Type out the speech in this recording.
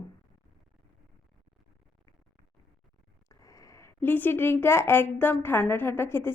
লিচি ড্রিঙ্কটা একদম ঠান্ডা ঠান্ডা খেতে।